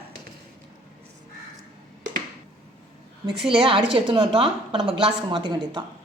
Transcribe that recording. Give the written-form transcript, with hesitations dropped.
மிக்சியிலே அடித்து எடுத்துன்னு வந்துட்டோம். இப்போ நம்ம கிளாஸுக்கு மாற்றிக்க வேண்டியது தான்.